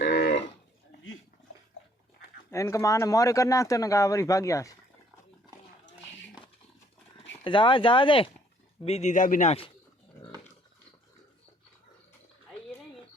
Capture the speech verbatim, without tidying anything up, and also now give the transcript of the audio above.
એને કે આને મોરે કરી નાખતો ને કે આ વળી ભાગ્યા છે. જા જા દે, બીજી દાબી નાખ.